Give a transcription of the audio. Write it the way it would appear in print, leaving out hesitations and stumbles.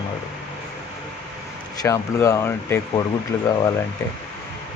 షాంపూలు కావాలంటే, కోడిగుడ్లు కావాలంటే.